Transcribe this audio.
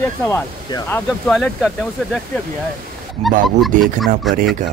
एक सवाल, आप जब टॉयलेट करते हैं उसे देखते भी है? बाबू देखना पड़ेगा।